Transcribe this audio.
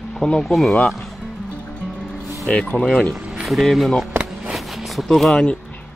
このゴムは、このようにフレームの外側に。